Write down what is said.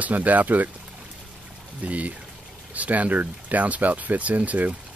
An adapter that the standard downspout fits into.